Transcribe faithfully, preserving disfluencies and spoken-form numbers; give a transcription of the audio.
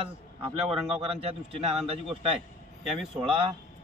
आज आपल्या वरणगावकरांच्या दृष्टीने आनंदाची गोष्ट आहे की आम्ही सोळा.